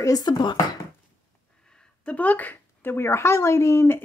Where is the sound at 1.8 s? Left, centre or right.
Left.